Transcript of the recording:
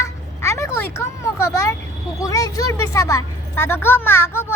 আমি কই কম খবর কুকুরের জোর বেসাবার বাবা গো মা গো।